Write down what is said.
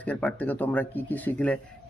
আজকের পাঠ থেকে তোমরা কি কি শিখলে?